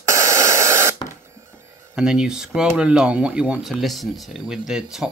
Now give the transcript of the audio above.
And then you scroll along what you want to listen to with the top